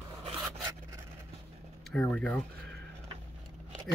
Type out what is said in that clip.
Here we go.